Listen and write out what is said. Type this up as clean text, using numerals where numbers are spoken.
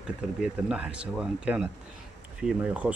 تربية النحل، سواء كانت فيما يخص.